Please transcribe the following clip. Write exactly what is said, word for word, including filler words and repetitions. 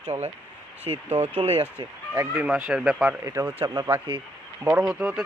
চলে, শীত তো চলেই আসছে, এক দুই মাসের ব্যাপার। এটা হচ্ছে আপনার পাখি বড় হতে হতে।